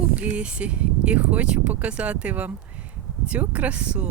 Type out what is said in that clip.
В лісі і хочу показати вам цю красу.